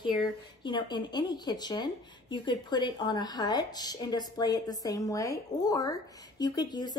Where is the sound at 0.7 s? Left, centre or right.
Centre.